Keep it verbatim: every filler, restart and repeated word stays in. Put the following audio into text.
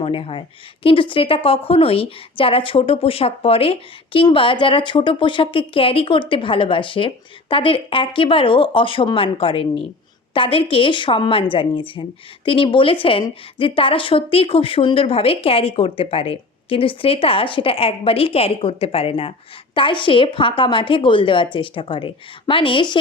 মনে হয়। কিন্তু শ্বেতা কখনোই যারা ছোট পোশাক পরে কিংবা যারা ছোট পোশাককে ক্যারি করতে ভালোবাসে তাদের একেবারেও অসম্মান করেননি, তাদেরকে সম্মান জানিয়েছেন। তিনি বলেছেন যে তারা সত্যিই খুব সুন্দরভাবে ক্যারি করতে পারে, কিন্তু শ্বেতা সেটা একবারই ক্যারি করতে পারে না, তাই সে ফাঁকা মাঠে গোল দেওয়ার চেষ্টা করে, মানে সে।